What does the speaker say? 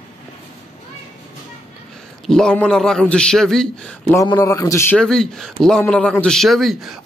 اللهم أنا الراقي وانت الشافي، اللهم أنا الراقي وانت الشافي، اللهم أنا الراقي وانت الشافي.